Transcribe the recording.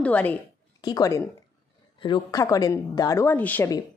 দুয়ারে কি করেন? রক্ষা করেন দারোয়ান হিসাবে।